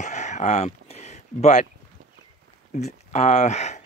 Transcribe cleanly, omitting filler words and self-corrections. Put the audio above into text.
But